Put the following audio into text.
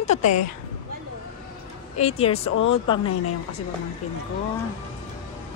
Ito, te. 8 years old, pang 9 na yung kasi pamangkin ko.